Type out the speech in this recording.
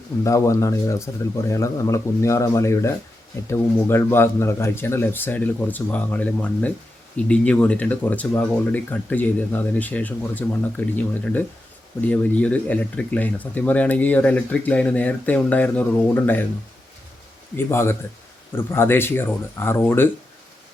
ഉണ്ടാവുക എന്നാണ് ഈ അവസരത്തിൽ പറയാനുള്ളത്. നമ്മൾ കുന്നിയാറ മലയുടെ ഏറ്റവും മുകൾ ഭാഗത്തു നിന്നുള്ള കാഴ്ചയാണ്. ലെഫ്റ്റ് സൈഡിൽ കുറച്ച് ഭാഗങ്ങളിൽ മണ്ണ് ഇടിഞ്ഞ് വീണിട്ടുണ്ട്. കുറച്ച് ഭാഗം ഓൾറെഡി കട്ട് ചെയ്തിരുന്നു. അതിനുശേഷം കുറച്ച് മണ്ണൊക്കെ ഇടിഞ്ഞ് വീണിട്ടുണ്ട്. വലിയൊരു ഇലക്ട്രിക് ലൈൻ. സത്യം പറയുകയാണെങ്കിൽ ഈ ഒരു ഇലക്ട്രിക് ലൈന് നേരത്തെ ഉണ്ടായിരുന്ന ഒരു റോഡുണ്ടായിരുന്നു ഈ ഭാഗത്ത്, ഒരു പ്രാദേശിക റോഡ്. ആ റോഡ്